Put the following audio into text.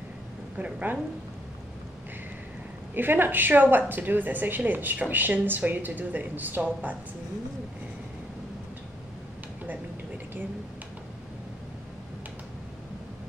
I'm going to run. If you're not sure what to do, there's actually instructions for you to do the install button, and let me do it again.